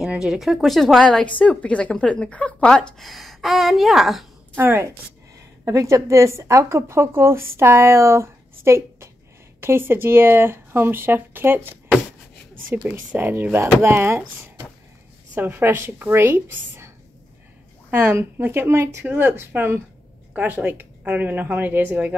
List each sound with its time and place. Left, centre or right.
0.1 s a woman's voice: centre
4.6 s speech: right
5.7 s a woman's voice: right
12.8 s speech: centre
13.3 s a woman's voice: right
17.9 s speech: right